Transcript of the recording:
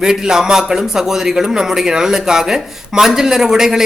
வீட்டில் அம்மாக்களும் சகோதரிகளும் நம்முடைய நலனுக்காக மஞ்சள் நிற உடைகளை